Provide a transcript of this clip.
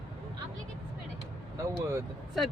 आपली किती स्पीड आहे? 90.